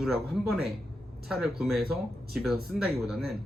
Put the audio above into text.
하고 한 번에 차를 구매해서 집에서 쓴다기보다는.